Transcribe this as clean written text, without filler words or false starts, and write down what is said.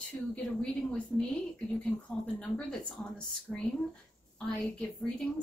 To get a reading with me, you can call the number that's on the screen. I give readings.